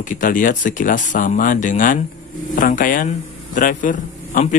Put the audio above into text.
Kita lihat sekilas sama dengan rangkaian driver.